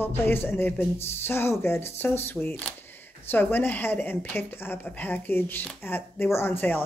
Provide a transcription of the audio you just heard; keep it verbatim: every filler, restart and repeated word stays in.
Place, and they've been so good, so sweet. So I went ahead and picked up a package at, they were on sale.